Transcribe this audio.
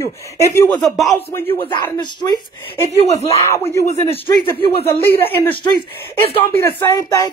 If you was a boss when you was out in the streets, if you was loud when you was in the streets, if you was a leader in the streets, it's going to be the same thing.